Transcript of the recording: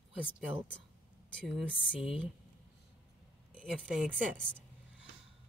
Was built to see if they exist.